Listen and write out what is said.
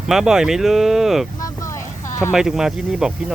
มาบ่อยไหมลูก มาบ่อยค่ะ ทำไมถึงมาที่นี่บอกพี่หน่อย